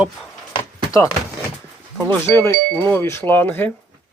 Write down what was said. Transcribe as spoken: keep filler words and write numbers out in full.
Оп. Так, положили нові шланги.